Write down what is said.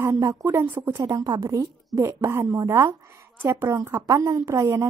Bahan baku dan suku cadang pabrik, B. Bahan modal, C. Perlengkapan dan pelayanan.